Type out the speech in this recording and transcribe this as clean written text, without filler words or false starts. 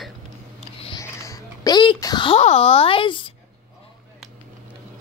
Because.